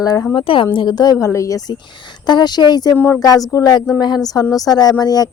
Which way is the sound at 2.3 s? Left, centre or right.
Left.